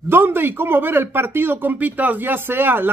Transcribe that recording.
¿Dónde y cómo ver el partido, compitas? Ya sea la